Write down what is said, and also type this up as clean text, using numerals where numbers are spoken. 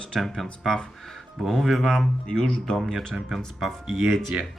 Champions Path, bo mówię wam, już do mnie Champions Path jedzie.